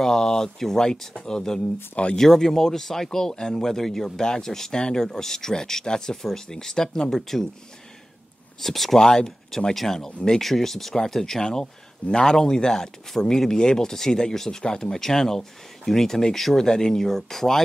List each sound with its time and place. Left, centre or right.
0.0 s speech: centre
8.5 s speech: centre
16.6 s speech: centre